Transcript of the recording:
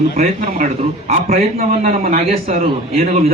ಪ್ರಯತ್ನ ಮಾಡಿದ್ರು. ಆ ಪ್ರಯತ್ನವನ್ನ ನಮ್ಮ ನಾಗೇಶ್ ಸರ್ ಏನೋ.